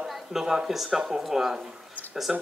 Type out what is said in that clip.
Nová kněžská povolání. Já jsem